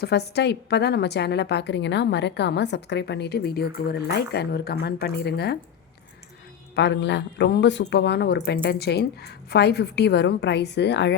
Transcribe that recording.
So ஃபஸ்ட்டாக இப்போ தான் நம்ம சேனலை பார்க்குறீங்கன்னா மறக்காமல் சப்ஸ்கிரைப் பண்ணிவிட்டு வீடியோக்கு ஒரு லைக் அண்ட் ஒரு கமெண்ட் பண்ணிடுங்க. பாருங்களேன், ரொம்ப சூப்பரான ஒரு பெண்டன் செயின். 550 வரும் ப்ரைஸு.